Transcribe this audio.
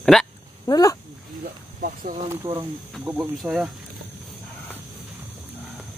Kena. Nah lah. Gila, paksa kali itu orang buka-buka baju saya.